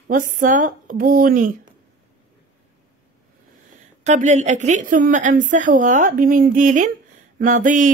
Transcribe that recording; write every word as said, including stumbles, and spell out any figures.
والصابون قبل الأكل، ثم أمسحها بمنديل نظيف.